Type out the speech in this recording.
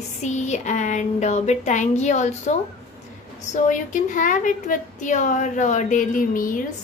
And a bit tangy also. So you can have it with your daily meals.